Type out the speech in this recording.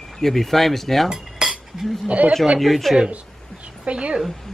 You'll be famous now. I'll put you on YouTube. For you.